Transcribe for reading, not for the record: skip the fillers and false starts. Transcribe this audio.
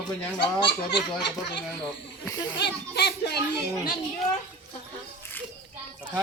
เป็นหยังดอกสวยบ่สวยก็บ่เป็นหยังดอก แค่สวยนี่นั่นอยู่